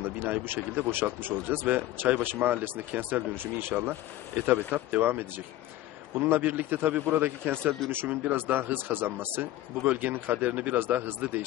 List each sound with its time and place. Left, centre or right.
0.0 s speech: right